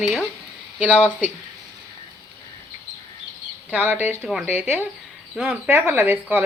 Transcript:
ఇలా వస్తాయి, చాలా టేస్ట్గా ఉంటాయి. అయితే పేపర్లో వేసుకోవాలి.